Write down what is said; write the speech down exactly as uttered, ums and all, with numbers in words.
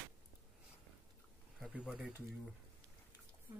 Happy birthday to you.